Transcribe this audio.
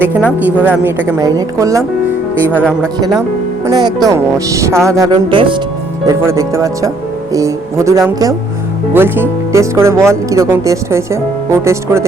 দেখে নাও কীভাবে আমি এটাকে ম্যারিনেট করলাম, এইভাবে আমরা খেলাম, মানে একদম অসাধারণ টেস্ট। এরপরে দেখতে পাচ্ছ এই মধুরামকেও বলছি টেস্ট করে বল কীরকম টেস্ট হয়েছে, ও টেস্ট করে।